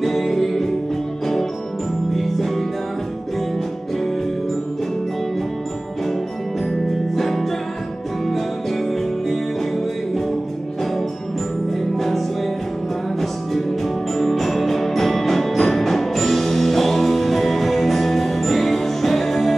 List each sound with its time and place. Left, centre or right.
0.0 s music: centre
7.2 s music: centre
11.7 s music: centre